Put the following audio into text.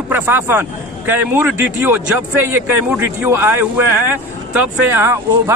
प्रशासन, कैमूर डीटीओ, जब से ये कैमूर डीटीओ आए हुए हैं तब से यहाँ ओवर।